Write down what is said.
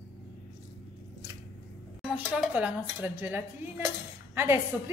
Abbiamo sciolto la nostra gelatina. Adesso